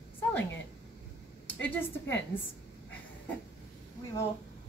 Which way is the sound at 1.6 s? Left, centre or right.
Centre.